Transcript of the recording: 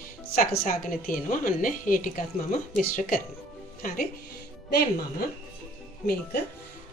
සකසාගෙන තියෙනවා. අන්න ඒ ටිකත් මම මිශ්‍ර කරනවා. හරි. දැන් මම මේක